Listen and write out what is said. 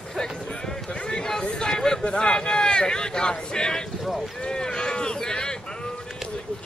He would have been out the second guy throw.